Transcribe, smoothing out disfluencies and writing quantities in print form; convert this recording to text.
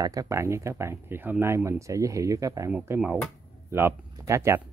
Các bạn nha các bạn, thì hôm nay mình sẽ giới thiệu với các bạn một cái mẫu lợp cá chạch.